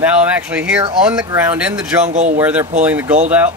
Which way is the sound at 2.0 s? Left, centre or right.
Right.